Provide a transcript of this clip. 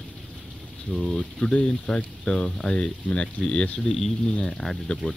So today, in fact, I mean actually yesterday evening I added about